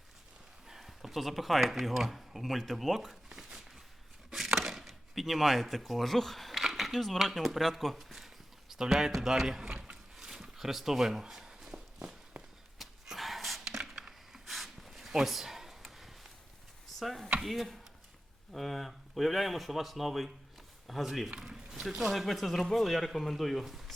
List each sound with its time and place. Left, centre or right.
0.7 s speech: centre
3.2 s a sound: centre
4.3 s chopping: centre
4.5 s speech: centre
8.7 s speech: centre
9.7 s a sound: right
10.2 s zipper: centre
11.4 s walk: centre
12.8 s a sound: centre
17.0 s chop: centre
17.4 s speech: centre